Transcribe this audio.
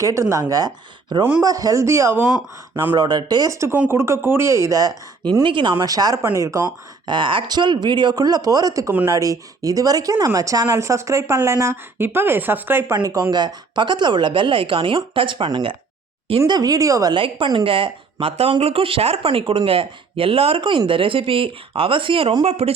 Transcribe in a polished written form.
கேட்டிருந்தாங்க. ரொம்ப ஹெல்த்தியாகவும் நம்மளோட டேஸ்ட்டுக்கும் கொடுக்கக்கூடிய இதை இன்றைக்கி நாம் ஷேர் பண்ணியிருக்கோம். ஆக்சுவல் வீடியோக்குள்ளே போகிறதுக்கு முன்னாடி இது வரைக்கும் நம்ம சேனல் சப்ஸ்கிரைப் பண்ணலைன்னா இப்போவே சப்ஸ்கிரைப் பண்ணிக்கோங்க. பக்கத்தில் உள்ள பெல் ஐக்கானையும் டச் பண்ணுங்கள். இந்த வீடியோவை லைக் பண்ணுங்கள், மற்றவங்களுக்கும் ஷேர் பண்ணி கொடுங்க. எல்லாருக்கும் இந்த ரெசிபி அவசியம் ரொம்ப பிடிச்சி.